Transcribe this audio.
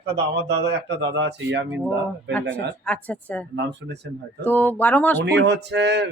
আমার দাদা, একটা দাদা আছে ইয়ামিন দা, বেলডাঙ্গার। আচ্ছা আচ্ছা, নাম শুনেছেন হয়তো। তো 12 মাস উনি হচ্ছে।